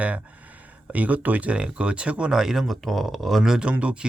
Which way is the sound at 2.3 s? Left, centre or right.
Centre.